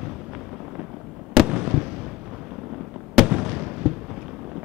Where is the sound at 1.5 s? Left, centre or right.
Centre.